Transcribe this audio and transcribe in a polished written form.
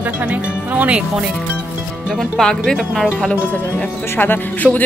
খানেক, মানে অনেক অনেক। যখন পাকবে তখন আরো ভালো বোঝা যাবে। এখন তো সাদা সবুজে।